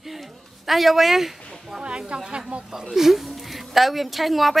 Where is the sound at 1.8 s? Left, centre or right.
Right.